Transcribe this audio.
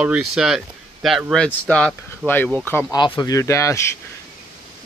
Reset. That red stop light will come off of your dash.